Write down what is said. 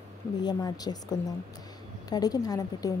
బియ్యం యాడ్ చేసుకుందాం. కడిగి నానబెట్టి.